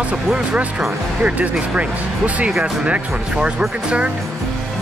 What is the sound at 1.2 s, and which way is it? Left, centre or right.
Speech, right.